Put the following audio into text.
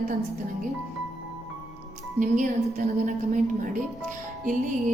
ಅಂತ ಅನಿಸುತ್ತೆ ನನಗೆ. ನಿಮಗೇನು ಅನಿಸುತ್ತೆ ಅನ್ನೋದನ್ನು ಕಮೆಂಟ್ ಮಾಡಿ. ಇಲ್ಲಿ.